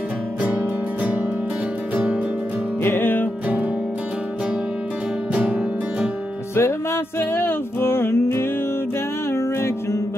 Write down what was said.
Yeah. I set myself for a new direction,